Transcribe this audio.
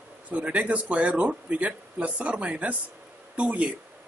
So when we take the square root, we get plus or minus 2a.